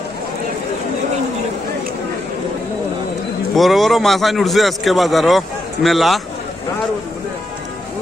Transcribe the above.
বড় বড় মাছ আইন উঠছে আজকে বাজারো, মেলা।